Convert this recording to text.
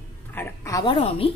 আর আবারও আমি